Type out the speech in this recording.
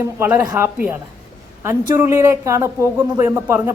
വളരെ ഹാപ്പിയാണ്. അഞ്ചുരുളിയിലേക്കാണ് പോകുന്നത് എന്ന് പറഞ്ഞ.